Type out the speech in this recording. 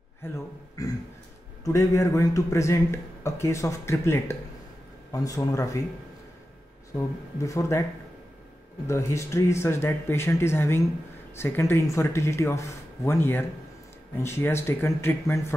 Hello, today we are going to present a case of triplet on sonography. So before that, the history is such that patient is having secondary infertility of 1 year and she has taken treatment.